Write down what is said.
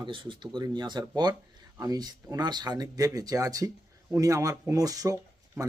আমাকে সুস্থ করে নিয়ে আসার পর আমি ওনার সান্নিধ্যে বেঁচে আছি। উনি আমার পুনঃ মানে।